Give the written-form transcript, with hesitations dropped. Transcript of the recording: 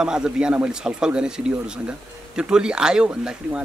आज बिहान मैले छलफल गरेँ सिडिओहरूसँग, त्यो टोली आयो भन्दाखेरि उहाँ।